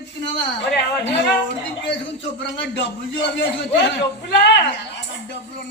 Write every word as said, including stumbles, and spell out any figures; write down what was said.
చెప్తున్నావా? ఒరే, ఎవరు? నోరు తిప్పేసుకుని శుభ్రంగా డబ్బులు జోబు ఓ, వేసుకొచ్చాను. డబ్బులా? ఎలాగ డబ్బులు?